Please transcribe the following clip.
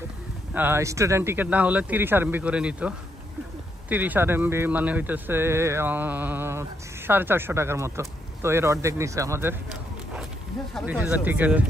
Student ticket না হলে 30 RMB করে নিত। 30 RMB মানে হইতেছে 450 টাকার মতো। তো এর অর্ধেক নিছে আমাদের। This is the ticket.